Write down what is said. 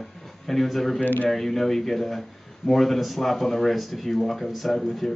If anyone's ever been there, you know you get more than a slap on the wrist if you walk outside with your